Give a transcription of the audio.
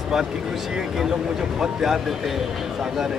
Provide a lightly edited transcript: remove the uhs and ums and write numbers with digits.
बात की खुशी है कि इन लोग मुझे बहुत प्यार देते हैं। सागर है।